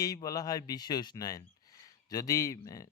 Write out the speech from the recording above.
বলা হয় বিশ্ব উষ্ণায়ন। যদি